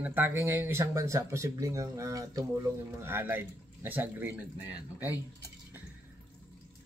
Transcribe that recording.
Natake ngayong isang bansa, posibleng ang tumulong yung mga allied na sa agreement na yan. Okay?